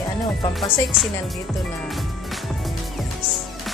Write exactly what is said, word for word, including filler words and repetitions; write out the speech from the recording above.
Ano, pampasexy nandito na. Ayan guys.